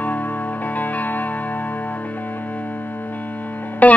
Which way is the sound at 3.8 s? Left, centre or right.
Left.